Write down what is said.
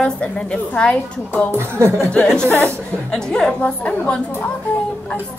And then they fight to go to the entrance. And here it was everyone so, okay, I